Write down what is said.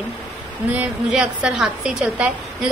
मुझे अक्सर हाथ से ही चलता है।